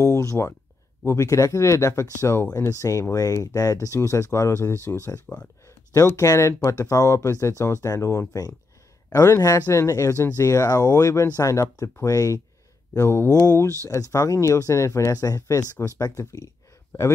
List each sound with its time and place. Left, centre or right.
0.0 s speech: left
5.9 s speech: left